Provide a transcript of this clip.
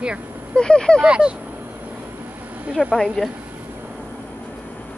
Here. Flash. He's right behind you.